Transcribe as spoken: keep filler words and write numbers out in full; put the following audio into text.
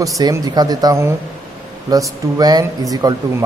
Same दिखा देता हूँ, plus two n is equal to.